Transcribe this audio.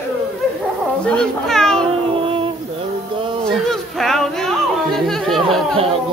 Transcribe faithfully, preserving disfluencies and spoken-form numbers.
She was pouting. Oh, there we go. She was pouting. You can feel her pout.